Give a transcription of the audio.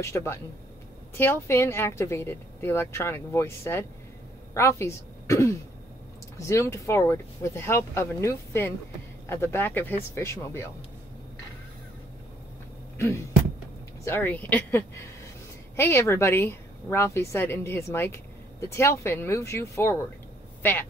Pushed a button. Tail fin activated, the electronic voice said. Ralphie zoomed forward with the help of a new fin at the back of his fishmobile. Sorry. Hey everybody, Ralphie said into his mic. The tail fin moves you forward. Fast.